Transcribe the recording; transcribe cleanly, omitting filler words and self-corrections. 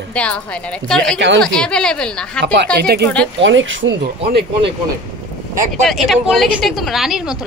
দেওয়া হয় না, কারণ এগুলো তো অ্যাভেলেবেল না, হাতের কাজের এটা কিন্তু অনেক সুন্দর, অনেক অনেক অনেক। এটা পরলে কিন্তু একদম রানীর মতো।